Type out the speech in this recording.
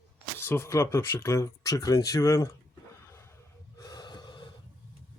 Suwklapę przykręciłem.